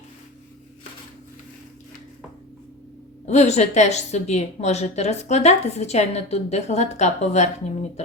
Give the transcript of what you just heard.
Ви вже теж собі можете розкладати. Звичайно, тут, де гладка поверхня, мені